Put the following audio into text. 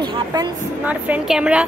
Happens, not a front camera.